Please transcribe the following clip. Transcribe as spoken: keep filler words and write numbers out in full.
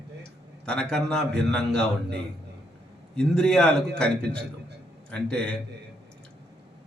తనకన్నా భిన్నంగా ఉండి ఇంద్రియాలకు కనిపించదు. అంటే.